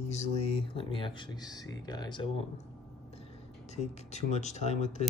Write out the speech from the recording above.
Easily, let me actually see, guys. I won't take too much time with this.